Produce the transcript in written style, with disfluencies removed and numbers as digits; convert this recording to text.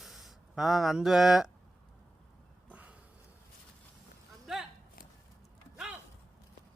랑, 안 돼. 안 돼! 랑!